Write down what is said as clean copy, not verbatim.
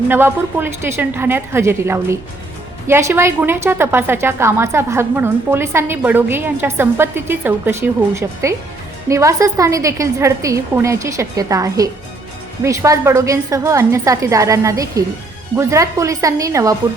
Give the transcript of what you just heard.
Navapur police station ठाण्यात हजेरी लावली. याशिवाय गुन्ह्याच्या तपासाच्या कामाचा भाग म्हणून पोलिसांनी बडोगे यांच्या संपत्तीची चौकशी होऊ शकते. निवासस्थानी देखील झडती होण्याची शक्यता आहे. विश्वास बडोगेंसह अन्य साथीदारांना देखील गुजरात पोलिसांनी नवापूर.